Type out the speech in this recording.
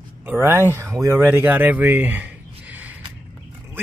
All right, we already got